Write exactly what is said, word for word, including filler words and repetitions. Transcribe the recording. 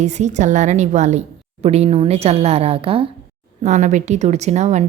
వేసి చల్లారనివ్వాలి. ఇప్పుడు ఈ నూనె చల్లారాక నానబెట్టి తుడిచిన వన్.